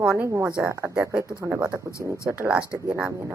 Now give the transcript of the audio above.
অনেক মজা। আর দেখো একটু ধনেপাতা কুচিয়ে নিচ্ছি, ওটা লাস্টে দিয়ে নামিয়ে নেবো।